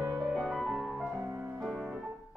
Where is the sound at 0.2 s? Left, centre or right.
Centre.